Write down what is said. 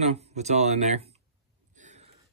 Know what's all in there.